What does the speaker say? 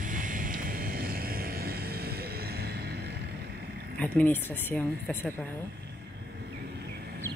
Administración está cerrado.